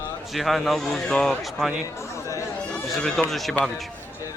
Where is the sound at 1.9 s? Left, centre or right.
Left.